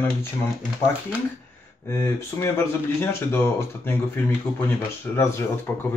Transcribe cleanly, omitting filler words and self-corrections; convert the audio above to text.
Mianowicie mam unpacking. W sumie bardzo bliźniaczy do ostatniego filmiku, ponieważ raz, że odpakowywałem.